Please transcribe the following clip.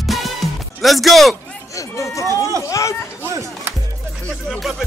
Let's go.